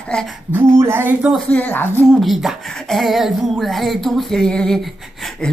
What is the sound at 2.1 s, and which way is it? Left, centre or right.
A woman's voice, centre.